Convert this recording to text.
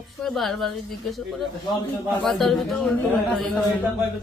সবসময় বারবার জিজ্ঞাসা করে মাথার ভিতরে উল্টো পাল্টা হয়ে গেছে।